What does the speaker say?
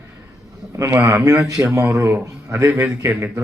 ನಮ್ಮ ಮೀನಾಕ್ಷಿ ಅಮ್ಮ ಅವರು ಅದೇ ವೇದಿಕೆಯಲ್ಲಿದ್ದರು.